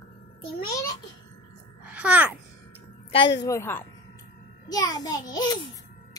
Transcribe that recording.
They made it? Hot. Guys, it's really hot. Yeah, I bet it is.